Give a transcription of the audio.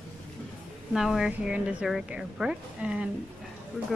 Now we're here in the Zurich airport and we're